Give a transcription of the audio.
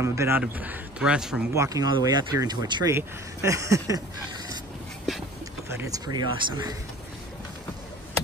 I'm a bit out of breath from walking all the way up here into a tree. But it's pretty awesome.